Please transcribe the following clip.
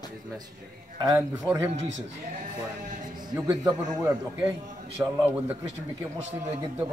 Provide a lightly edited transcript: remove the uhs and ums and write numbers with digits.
His messenger. And before him, Jesus. Before him, Jesus. You get double reward, okay? Inshallah, when the Christian became Muslim, they get double.